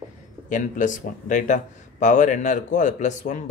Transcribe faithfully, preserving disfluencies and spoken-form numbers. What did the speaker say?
N plus one, ரைட்டா? Power என்ன இருக்கோ அதை ப்ளஸ் ஒன்.